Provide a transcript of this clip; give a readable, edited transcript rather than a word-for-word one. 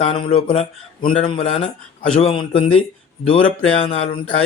స్థానం లోపల ఉండడం వలన అశుభం ఉంటుంది. దూర ప్రయాణాలు ఉంటాయి.